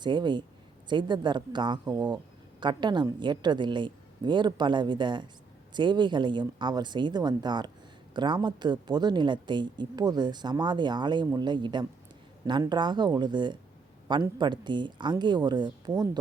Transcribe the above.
சேவை செய்ததற்காகவோ கட்டணம் ஏற்றதில்லை. வேறு பல வித சேவைகளையும் அவர் செய்து வந்தார். கிராமத்து பொது நிலத்தை, இப்போது சமாதி ஆலயமுள்ள இடம், நன்றாக உழுது பண்படுத்தி அங்கே ஒரு.